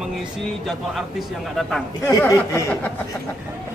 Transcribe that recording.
Mengisi jadwal artis yang nggak datang.